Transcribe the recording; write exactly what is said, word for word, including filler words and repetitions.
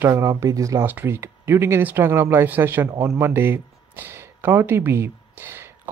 Instagram pages last week. During an Instagram live session on Monday, Cardi B.